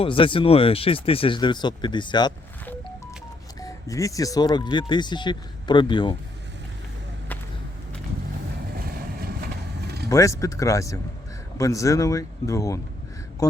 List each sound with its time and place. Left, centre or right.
0.0 s speech: left
3.6 s speech: centre
8.7 s vehicle: right
10.1 s speech: centre